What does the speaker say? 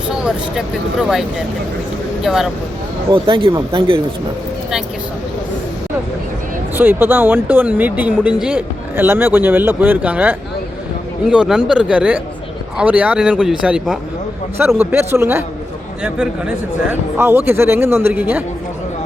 ஒரு step improve ஆகிட்டே இருக்குது இங்கே வரும்போது. Oh, thank you ma'am, thank you very much ma'am. Thank you so much. So இப்போ தான் 1 to 1 meeting முடிஞ்சு எல்லாமே கொஞ்சம் வெளில போயிருக்காங்க. இங்கே ஒரு நண்பர் இருக்கார். அவர் யார் என்னன்னு கொஞ்சம் விசாரிப்போம். சார், உங்கள் பேர் சொல்லுங்கள். என் பேர் கணேசன் sir. Okay sir, எங்கேருந்து வந்திருக்கீங்க?